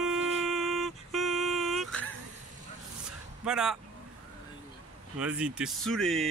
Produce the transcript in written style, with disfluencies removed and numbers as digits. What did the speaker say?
Voilà. Vas-y, t'es saoulé.